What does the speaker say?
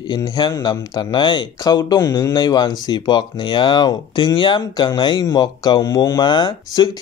ဢဵၼ်ႁႅင်းၼမ်တၢၼ်ႇၼႆႉ ၶဝ်ႈတူင်ႉၼိုင်ၼႂ်းဝၢၼ်ႈသေပွၵ်ႈၼႆယဝ်ႉ။ ထိုင်ယၢမ်းၵၢင်ၼႂ် မွၵ်ႈ 9 မူင်းမႃး သိုၵ်း